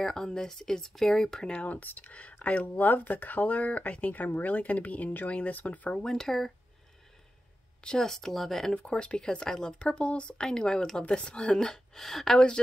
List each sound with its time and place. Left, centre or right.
0.0 s speech: centre
1.5 s speech: left
5.9 s speech: centre
7.8 s speech: centre
8.7 s speech: left